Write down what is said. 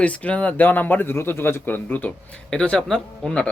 স্ক্রিনে দেওয়া নাম্বারে দ্রুত যোগাযোগ করেন, দ্রুত। এটা হচ্ছে আপনার ওন্নাটা।